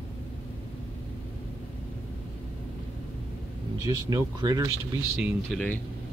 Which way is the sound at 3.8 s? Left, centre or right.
Centre.